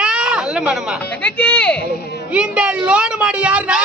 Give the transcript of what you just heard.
நல்ல மனமா. தங்கச்சி, இந்த லோடு மாடு யாருன்னா?